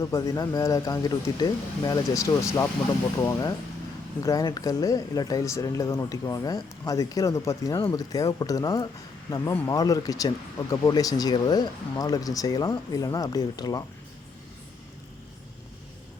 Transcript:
பார்த்திங்கன்னா மேலே காங்கிரீட் ஊற்றிட்டு மேலே ஜஸ்ட்டு ஒரு ஸ்லாப் மட்டும் போட்டுருவாங்க. கிரானைட் கல் இல்லை டைல்ஸ் ரெண்டில் ஏதோ ஒன்று ஒட்டிக்குவாங்க. அது கீழே வந்து பார்த்திங்கன்னா நமக்கு தேவைப்பட்டதுன்னா நம்ம மாடுலர் கிச்சன் கபோர்ட்லேயே செஞ்சுக்கிறது, மாடுலர் கிச்சன் செய்யலாம், இல்லைன்னா அப்படியே விட்டுறலாம்.